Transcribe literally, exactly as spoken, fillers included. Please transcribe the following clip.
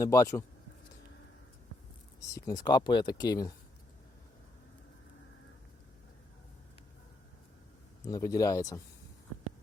Не бачу. Сік не скапує, такий він. Не виділяється.